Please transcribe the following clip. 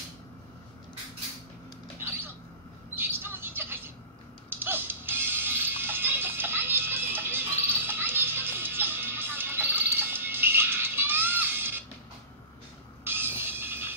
ナルト激闘忍者大戦。一人として3人一組のルールを3人一組のチームで戦うものよ。